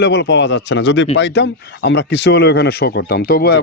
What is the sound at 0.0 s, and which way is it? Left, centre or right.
Speech, left.